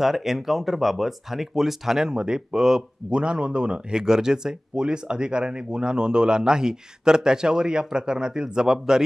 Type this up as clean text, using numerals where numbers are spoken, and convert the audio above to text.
एन्काउंटरबाबत स्थानिक पोलीस ठाण्यांमध्ये गुन्हा नोंदवणं हे गरजेचं आहे. पोलीस अधिकाऱ्याने गुन्हा नोंदवला नाही तर त्याच्यावर या प्रकरणातील जबाबदारी.